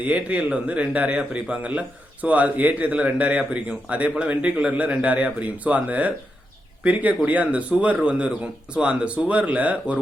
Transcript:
ஏட்ரியல்ல வந்து ரெண்டு அறையா பிரிப்பாங்கல்ல. ஸோ ஏட்ரியத்தில் ரெண்டு அறையா பிரிக்கும். அதே போல் வென்ட்ரிகுலர்ல ரெண்டு அறையா பிரியும். ஸோ அந்த பிரிக்கக்கூடிய அந்த சுவர் வந்து இருக்கும். ஸோ அந்த சுவரில் ஒரு